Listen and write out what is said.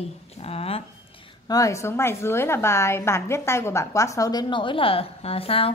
Đó. Rồi xuống bài dưới là bài bản viết tay của bạn quá xấu đến nỗi là sao?